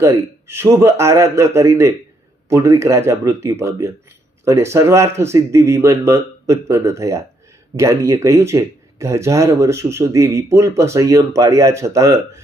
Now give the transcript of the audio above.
કરી શુભ આરાધના કરીને પુંડરીક રાજા મૃત્યુ પામ્યા અને સર્વાર્થ સિદ્ધિ વિમાનમાં ઉત્પન્ન થયા. જ્ઞાનીએ કહ્યું છે કે 1000 વર્ષ સુધી વિપુલ સંયમ પાળ્યા છતાં